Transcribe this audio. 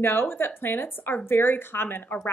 Know that planets are very common around.